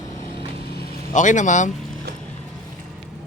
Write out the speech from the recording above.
Okay na, ma'am.